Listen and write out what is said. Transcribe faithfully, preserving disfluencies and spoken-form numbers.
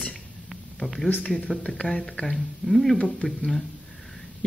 Поблескивает вот такая ткань. Ну, любопытно.